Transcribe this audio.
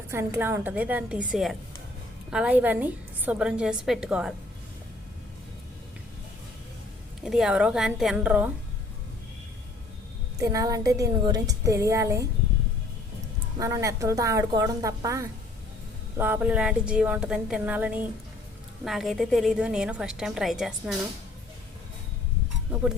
కనికిలా ఉంటుంది, దాన్ని తీసేయాలి. అలా ఇవన్నీ శుభ్రం చేసి పెట్టుకోవాలి. ఇది ఎవరో కానీ తినరు. తినాలంటే దీని గురించి తెలియాలి. మనం నెత్తలతో ఆడుకోవడం తప్ప లోపల ఇలాంటి జీవం ఉంటుందని తినాలని నాకైతే తెలీదు. నేను first time try చేస్తున్నాను. ఇప్పుడు.